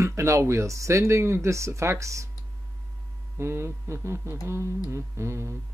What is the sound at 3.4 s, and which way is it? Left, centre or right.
Speech, right.